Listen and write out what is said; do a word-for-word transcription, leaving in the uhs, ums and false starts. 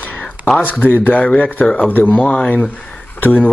Ask the director of the mine to invite.